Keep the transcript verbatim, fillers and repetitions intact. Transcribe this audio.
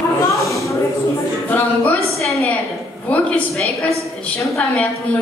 Brangus seneli, būki sveikas ir šimtą metų.